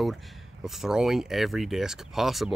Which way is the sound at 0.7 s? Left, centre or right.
Centre.